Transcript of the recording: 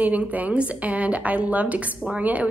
Things, and I loved exploring it. It was